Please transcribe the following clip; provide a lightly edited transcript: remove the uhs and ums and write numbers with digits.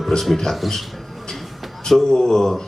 Press meet happens. So.